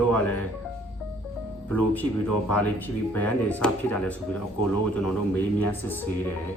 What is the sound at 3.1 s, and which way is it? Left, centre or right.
Speech, centre.